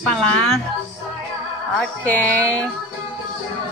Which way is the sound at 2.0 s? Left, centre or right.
Centre.